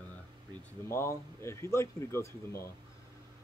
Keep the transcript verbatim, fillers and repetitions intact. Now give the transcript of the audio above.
Gonna read through them all. If you'd like me to go through them all.